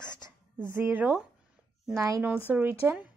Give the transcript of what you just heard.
Next 0, 9 also written.